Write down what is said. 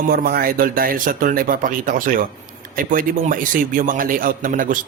More mga idol, dahil sa tool na ipapakita ko sa iyo ay pwede mong ma-save yung mga layout na nagustuhan.